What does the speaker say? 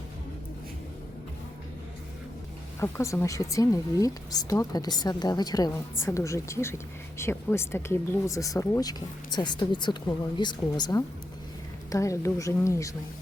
А вказано, що ціни від 159 гривень. Це дуже тішить. Ще ось такі блузи, сорочки. Це 100% віскоза. Теж дуже ніжний.